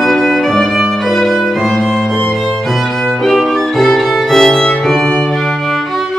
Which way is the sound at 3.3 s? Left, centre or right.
Centre.